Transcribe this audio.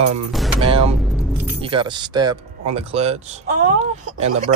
Ma'am, you got to step on the clutch. Oh. And the